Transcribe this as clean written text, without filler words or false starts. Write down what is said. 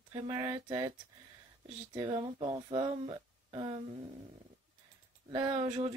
Très mal à la tête. J'étais vraiment pas en forme. Là, aujourd'hui,